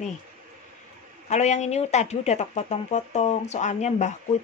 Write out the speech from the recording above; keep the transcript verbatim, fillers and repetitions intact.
Nih. Kalau yang ini tadi udah tak potong-potong, soalnya mbahku.